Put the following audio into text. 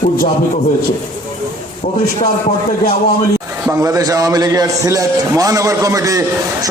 উদযাপিত হয়েছে। প্রতিষ্ঠার পর থেকে আওয়ামী লীগ বাংলাদেশ আওয়ামী লীগের সিলেট মহানগর কমিটি।